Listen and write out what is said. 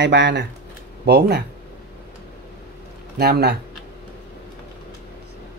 3 nè, 4 nè, 5 nè.